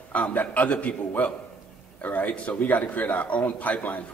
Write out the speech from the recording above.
That other people will, all right? So we got to create our own pipeline.